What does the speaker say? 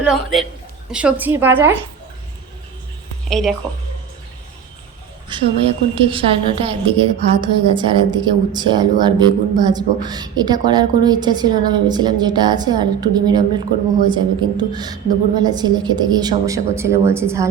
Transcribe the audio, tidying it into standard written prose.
হলো আমাদের সবজির বাজার, এই দেখো। সময় এখন ঠিক 9:30। একদিকে ভাত হয়ে গেছে আর একদিকে উচ্ছে আলু আর বেগুন ভাজবো। এটা করার কোনো ইচ্ছা ছিল না, ভেবেছিলাম যেটা আছে আর একটু ডিমের অমলেট করবো হয়ে যাবে, কিন্তু দুপুরবেলা ছেলে খেতে গিয়ে সমস্যা করছিল, বলছে ঝাল।